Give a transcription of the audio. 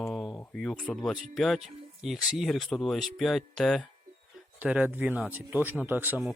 Юг 125 XY 125 T-12. Точно так само.